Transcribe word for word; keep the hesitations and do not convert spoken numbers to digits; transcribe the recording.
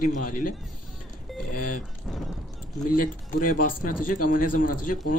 Haliyle. Ee, millet buraya baskın atacak ama ne zaman atacak onu.